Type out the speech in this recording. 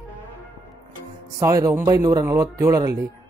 1947ರಲ್ಲಿ.